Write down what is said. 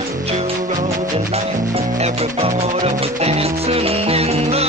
Picture of the light. Everybody was dancing in the